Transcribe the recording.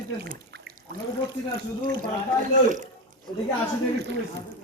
আমরা বলছি না শুধু বাবাই লই এদিকে 80 টাকা কমেছে।